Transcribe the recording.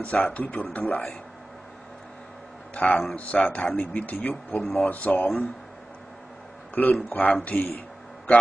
สาธุชนทั้งหลาย ทางสถานีวิทยุพลม2คลื่นความถี่